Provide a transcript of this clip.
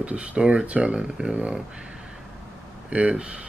The storytelling, you know, is.